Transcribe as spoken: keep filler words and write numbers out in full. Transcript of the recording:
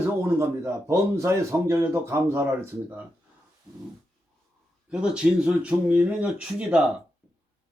오는 겁니다. 범사의 성경에도 감사라 그랬습니다. 그래서 진술 충미는 축이다.